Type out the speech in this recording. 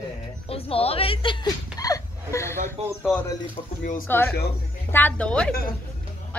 Os móveis. Já vai pôr o Thor ali pra comer os colchão. Tá doido?